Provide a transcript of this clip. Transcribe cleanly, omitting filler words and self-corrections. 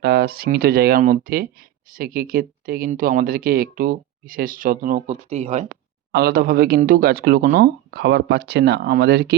একটা সীমিত জায়গার মধ্যে, সেক্ষেত্রে কিন্তু আমাদেরকে একটু বিশেষ যত্ন করতেই হয়। আলাদাভাবে কিন্তু গাছগুলো কোনো খাবার পাচ্ছে না, আমাদেরকেই।